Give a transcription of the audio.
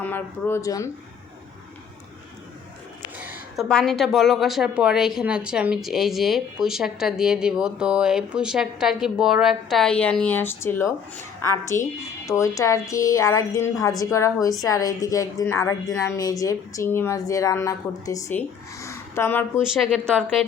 আমার প্রয়োজন। তো পানিটা বলক আসার পরে এখানে হচ্ছে আমি এই যে পুঁইশাকটা দিয়ে দিব। তো এই পুঁইশাকটা আর কি বড় একটা ইয়া নিয়ে আসছিল আটি, তো ওইটা আর কি আর একদিন ভাজি করা হয়েছে, আর এইদিকে একদিন আর একদিন আমি এই যে চিংড়ি মাছ দিয়ে রান্না করতেছি। তো আমার পুঁইশাকের তরকারি।